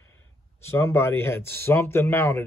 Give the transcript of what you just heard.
Somebody had something mounted.